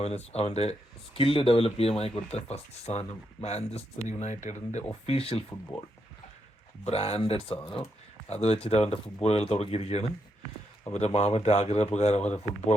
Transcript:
അവന്റെ skill develop ചെയ്യാൻ കൊടുത്ത ഫസ്റ്റ് സാധനം മാഞ്ചസ്റ്റർ യുണൈറ്റഡിന്റെ official football branded സാധനം. അത് വെച്ചിട്ട് അവന്റെ ഫുട്ബോൾ കളി തുടങ്ങിയിരിക്കുകയാണ്. അവന്റെ മാമന്റെ ആഗ്രഹപ്രകാരം അവന്റെ ഫുട്ബോൾ.